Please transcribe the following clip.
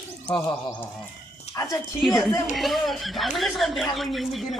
হ, হ, হ, হ, হ। আচ্ছা, ঠিক আছে, মোর গার্লফ্রেন্ডের সাথে দেখা করি নিম দিন।